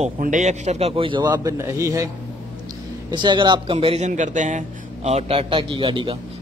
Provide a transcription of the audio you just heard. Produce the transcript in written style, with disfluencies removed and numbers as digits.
Hyundai Exter का कोई जवाब नहीं है। इसे अगर आप कंपैरिजन करते हैं टाटा की गाड़ी का,